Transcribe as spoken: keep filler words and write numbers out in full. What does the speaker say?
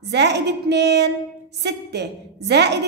زائد اثنين ستة زائد.